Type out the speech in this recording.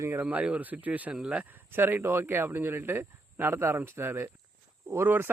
அப்படிங்கிற மாதிரி ஒரு சுச்சுவேஷனில் சரி ரைட் ஓகே அப்படின்னு சொல்லிட்டு நடத்த ஆரம்பிச்சிட்டாரு. ஒரு வருஷம்.